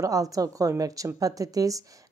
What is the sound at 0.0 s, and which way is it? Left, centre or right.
Speech, right.